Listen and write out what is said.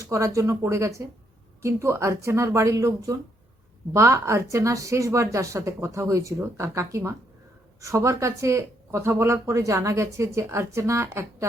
করার জন্য পড়ে গেছে। কিন্তু অর্চনার বাড়ির লোকজন বা অর্চনার শেষবার যার সাথে কথা হয়েছিল তার কাকিমা, সবার কাছে কথা বলার পরে জানা গেছে যে অর্চনা একটা